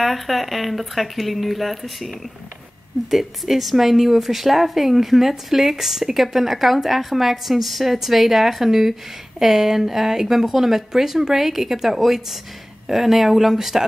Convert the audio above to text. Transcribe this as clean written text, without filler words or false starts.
En dat ga ik jullie nu laten zien. Dit is mijn nieuwe verslaving, Netflix. Ik heb een account aangemaakt sinds 2 dagen nu. En ik ben begonnen met Prison Break. Ik heb daar ooit, nou ja, hoe lang bestaat